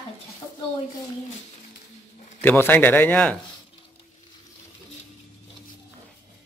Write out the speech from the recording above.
Phải trả gấp đôi cơ. Tiền màu xanh để đây nhá.